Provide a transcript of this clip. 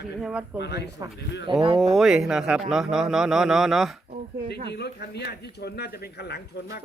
ให้วัดโกนหงค่ะ โอ้ยนะครับเนาะเนาะเนาะเนาะเนาะเนาะ โอเคค่ะ จริงๆรถคันนี้ที่ชนน่าจะเป็นคันหลังชนมาก